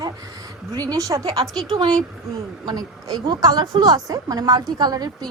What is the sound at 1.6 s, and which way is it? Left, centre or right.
Speech, right.